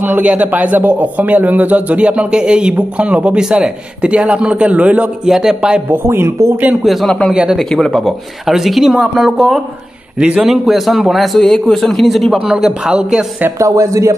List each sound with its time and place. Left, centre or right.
0.0 s a man's voice: right
5.2 s speech: centre
6.0 s speech: right
6.8 s a man's voice: centre
7.1 s a man's voice: centre
8.0 s a man's voice: centre
12.4 s speech: centre
13.6 s speech: right